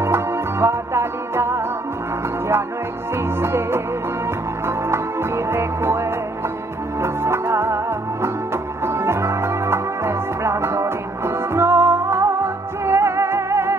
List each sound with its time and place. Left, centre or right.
0.0 s music: right
3.2 s music: right